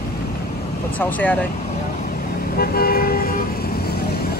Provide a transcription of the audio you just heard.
Phần sau xe đây.